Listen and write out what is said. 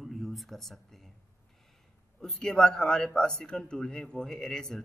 Use कर सकते हैं। उसके बाद हमारे पास सेकंड टूल है, वो है इरेजर।